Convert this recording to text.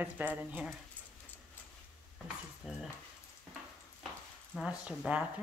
Bed in here. This is the master bathroom.